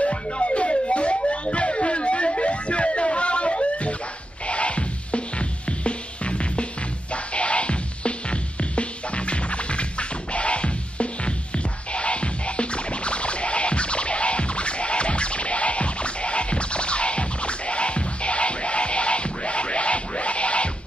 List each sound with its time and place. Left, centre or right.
0.0 s music: left